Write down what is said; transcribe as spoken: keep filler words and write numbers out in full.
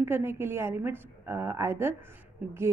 करने के लिए एलिमेंट्स आइदर।